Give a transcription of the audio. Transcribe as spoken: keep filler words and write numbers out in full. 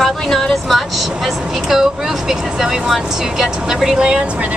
Probably not as much as the Pico roof, because then we want to get to Liberty Lands where